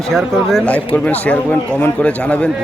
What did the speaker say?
Share করবেন, like করবেন, share করবেন, কমেন্ট করে জানাবেন।